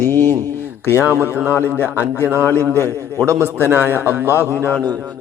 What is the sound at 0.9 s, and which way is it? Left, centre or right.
A man's voice, right.